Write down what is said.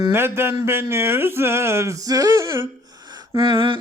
Neden beni üzersin?